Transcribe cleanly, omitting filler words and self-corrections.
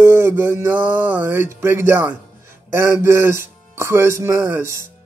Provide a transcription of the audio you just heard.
The night. Break it down. And this Christmas.